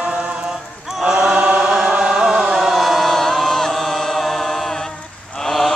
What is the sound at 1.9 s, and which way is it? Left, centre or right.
Chant, centre.